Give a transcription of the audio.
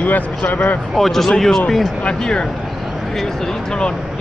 USB driver. Oh, just a USB? Here, you can use the internal.